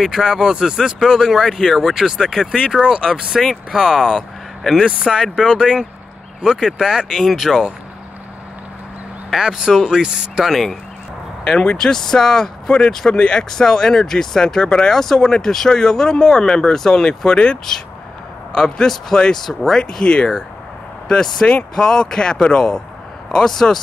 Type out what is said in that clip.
Travels is this building right here, which is the Cathedral of St. Paul. And this side building, look at that angel. Absolutely stunning. And we just saw footage from the Xcel Energy Center, but I also wanted to show you a little more members only footage of this place right here, the St. Paul Capitol. Also